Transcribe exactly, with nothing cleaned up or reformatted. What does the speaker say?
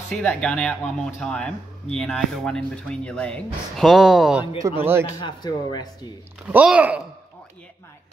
See that gun out one more time, you know, the one in between your legs. I'm Oh, put my legs. I'm gonna have to arrest you. Oh! Oh, yeah, mate.